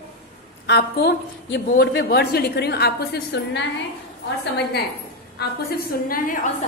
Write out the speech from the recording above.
आपको ये बोर्ड पे वर्ड्स जो लिख रही हूँ, आपको सिर्फ सुनना है और समझना है, आपको सिर्फ सुनना है और।